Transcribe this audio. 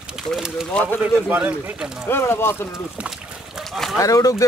আরে উঠুক।